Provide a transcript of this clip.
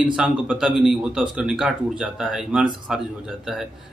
इंसान को पता भी नहीं होता, उसका निकाह टूट जाता है, ईमान से खारिज हो जाता है।